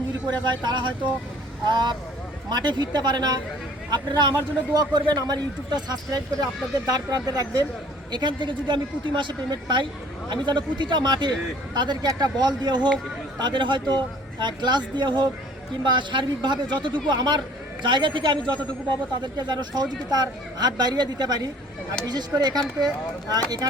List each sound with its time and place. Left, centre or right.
0.6 s speech: right
8.1 s speech: right
17.8 s speech: right
19.2 s speech: right